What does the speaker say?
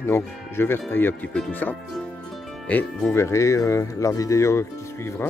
Donc je vais retailler un petit peu tout ça et vous verrez la vidéo qui suivra.